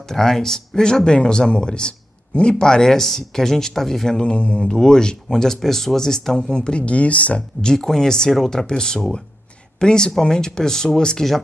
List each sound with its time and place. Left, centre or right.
0.1 s speech: centre
4.2 s speech: left
7.6 s speech: centre